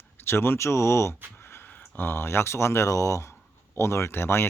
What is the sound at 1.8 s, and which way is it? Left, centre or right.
Speech, left.